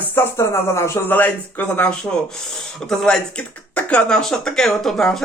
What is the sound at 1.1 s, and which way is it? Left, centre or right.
Speech, left.